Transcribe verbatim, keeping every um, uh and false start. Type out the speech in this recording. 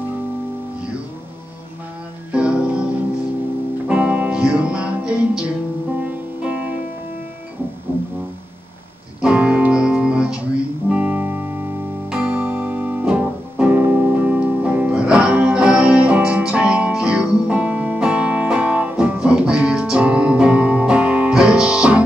You're my love, you're my angel, the girl of my dream. But I'd like to thank you for waiting patiently.